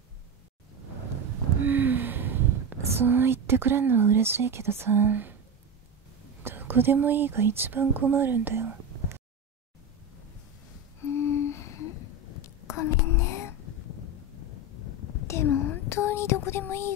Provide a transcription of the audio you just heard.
うん、そう言ってくれんのは嬉しいけどさ、どこでもいいが一番困るんだよ。うん、ごめんね。でも本当にどこでもいい。